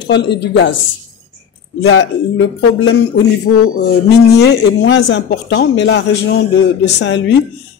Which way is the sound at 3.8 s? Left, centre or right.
Left.